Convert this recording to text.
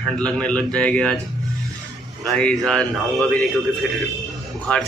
ठंड लगने लग जाएगी आज। गाइस आज नहाऊंगा भी नहीं क्योंकि फिर बुखार।